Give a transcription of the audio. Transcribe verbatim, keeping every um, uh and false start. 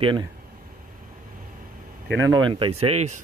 Tiene. Tiene noventa y seis.